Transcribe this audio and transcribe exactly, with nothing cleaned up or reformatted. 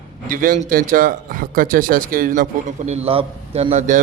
दिव्यांग त्यांच्या हक्काच्या शासकीय योजना पूर्णपणे लाभ त्यांना द्यावा.